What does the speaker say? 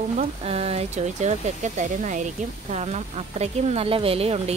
പോകുമ്പം ചോദിച്ചവർക്കൊക്കെ തരുന്നതായിരിക്കും. കാരണം അത്രയ്ക്കും നല്ല വിലയുണ്ട്.